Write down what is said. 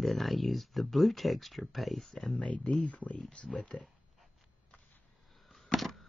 Then I used the blue texture paste and made these leaves with it.